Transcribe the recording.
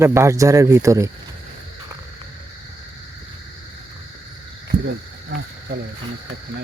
বাঁশঝাড়ের ভিতরে। চলো এখানে।